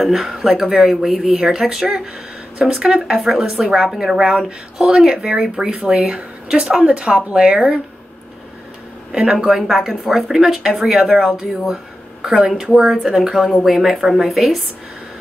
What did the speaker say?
Like a very wavy hair texture. So I'm just kind of effortlessly wrapping it around, holding it very briefly, just on the top layer. And I'm going back and forth. Pretty much every other I'll do curling towards and then curling away from my face.